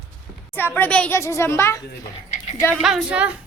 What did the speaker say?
આપણે બે ગયા છે જમવા. જમવાનું છે.